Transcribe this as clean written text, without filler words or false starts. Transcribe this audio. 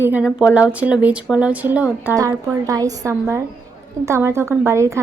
এখানে পোলাও ছিল, ভেজ পোলাও ছিল, তারপর রাইস সাম্বার। কিন্তু আমার তখন বাড়ির খানা।